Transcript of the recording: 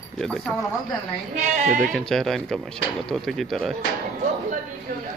ये देखें चेहरा इनका माशाअल्लाह तोते की तरह है।